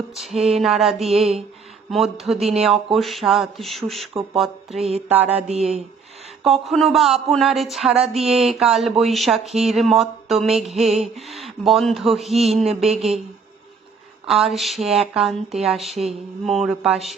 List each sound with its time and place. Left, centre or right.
0.1 s speech: centre
4.9 s a sound: right
6.4 s speech: centre
14.3 s speech: centre